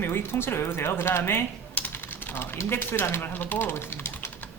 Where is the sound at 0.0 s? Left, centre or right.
Left.